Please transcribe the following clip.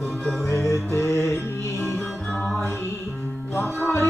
覚えているかい、別れ。